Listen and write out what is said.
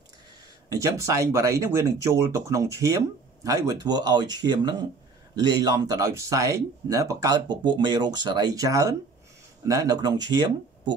អញ្ចឹងផ្សែងបារីហ្នឹងវានឹងចូលទៅក្នុងឈាម ហើយវាធ្វើឲ្យឈាមហ្នឹងលាយឡំទៅដោយផ្សែងណា បង្កើតពពួកមេរោគសេរីច្រើនណានៅក្នុងឈាម។ ពួក